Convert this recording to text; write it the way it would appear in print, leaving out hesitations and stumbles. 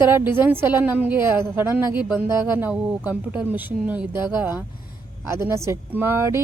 ಥರ ಡಿಸೈನ್ಸ್ ಎಲ್ಲ ನಮಗೆ ಸಡನ್ನಾಗಿ ಬಂದಾಗ ನಾವು ಕಂಪ್ಯೂಟರ್ ಮಿಷಿನ್ನು ಇದ್ದಾಗ ಅದನ್ನು ಸೆಟ್ ಮಾಡಿ.